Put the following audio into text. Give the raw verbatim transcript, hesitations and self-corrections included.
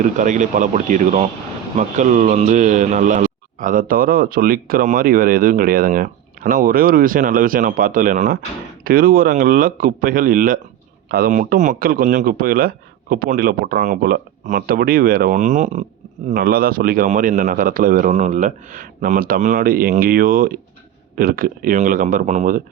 இரு கரைகளை பலப்படுத்தி இருக்கிறோம். மக்கள் வந்து நல்லா, அதை தவிர சொல்லிக்கிற மாதிரி வேறு எதுவும் கிடையாதுங்க. ஆனால் ஒரே ஒரு விஷயம், நல்ல விஷயம் நான் பார்த்ததுல என்னென்னா, தெருவோரங்களில் குப்பைகள் இல்லை. அதை மட்டும் மக்கள் கொஞ்சம் குப்பைகளை குப்பை வண்டியில் போட்டுறாங்க போல். மற்றபடி வேறு ஒன்றும் நல்லதாக சொல்லிக்கிற மாதிரி இந்த நகரத்தில் வேறு ஒன்றும் இல்லை. நம்ம தமிழ்நாடு எங்கேயோ இருக்குது இவங்களை கம்பேர் பண்ணும்போது.